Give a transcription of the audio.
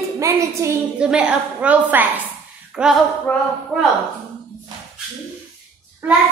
Many things to make us grow fast. Grow, grow, grow.